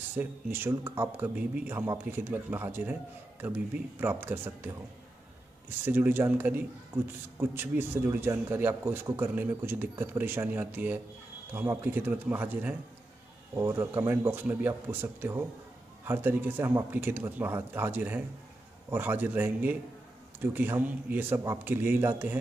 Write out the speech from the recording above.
इससे निःशुल्क आप कभी भी, हम आपकी खिदमत में हाजिर हैं, कभी भी प्राप्त कर सकते हो। इससे जुड़ी जानकारी, कुछ भी इससे जुड़ी जानकारी, आपको इसको करने में कुछ दिक्कत परेशानी आती है तो हम आपकी खिदमत में हाजिर हैं और कमेंट बॉक्स में भी आप पूछ सकते हो। हर तरीके से हम आपकी खिदमत में हाजिर हैं और हाजिर रहेंगे, क्योंकि हम ये सब आपके लिए ही लाते हैं।